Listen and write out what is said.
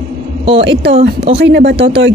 O ito, okay na ba to, Tor?